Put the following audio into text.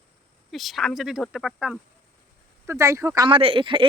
ইস, আমি যদি ধরতে পারতাম। তো যাই হোক, আমার।